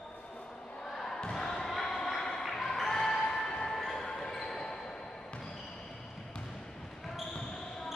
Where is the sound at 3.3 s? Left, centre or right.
Centre.